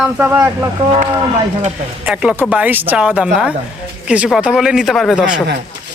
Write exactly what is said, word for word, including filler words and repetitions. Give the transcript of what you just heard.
দাম চাবা এক লক্ষ বাইশ হাজার টাকা। এক লক্ষ বাইশ চাওয়া দাম না? দাম। কিছু কথা বলে নিতে পারবে দর্শক। হ্যাঁ।